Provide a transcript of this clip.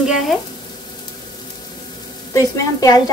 गया है तो इसमें हम प्याज।